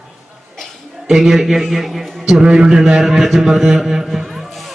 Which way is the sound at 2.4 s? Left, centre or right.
Centre.